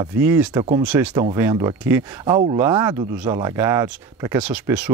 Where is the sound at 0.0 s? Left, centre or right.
Centre.